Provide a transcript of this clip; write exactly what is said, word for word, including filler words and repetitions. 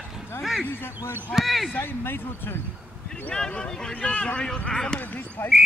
Don't use that word height. Say a metre or two. Someone at his pace.